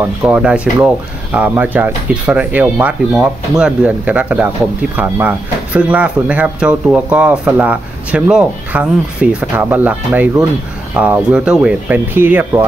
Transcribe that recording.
ก็ได้แชมป์โลก มาจากอิสราเอลมาร์ติมอฟเมื่อเดือนกรกฎาคมที่ผ่านมา ซึ่งล่าสุดนะครับเจ้าตัวก็สละแชมป์โลกทั้ง 4 สถาบันหลักในรุ่น เวลเตอร์เวทเป็นที่เรียบร้อย